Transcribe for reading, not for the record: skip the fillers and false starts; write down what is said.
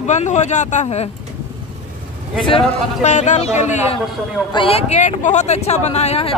बंद हो जाता है सिर्फ पैदल के लिए। और ये गेट बहुत अच्छा बनाया है।